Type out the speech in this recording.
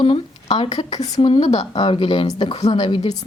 Bunun arka kısmını da örgülerinizde kullanabilirsiniz.